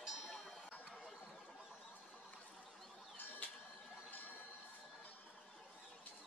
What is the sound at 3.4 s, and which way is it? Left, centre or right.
Bird, left.